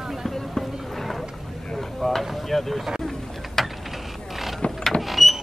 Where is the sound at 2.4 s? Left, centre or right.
Centre.